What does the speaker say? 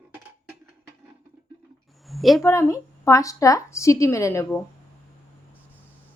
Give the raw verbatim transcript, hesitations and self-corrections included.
এরপর আমি পাঁচটা সিটি মেরে নেব।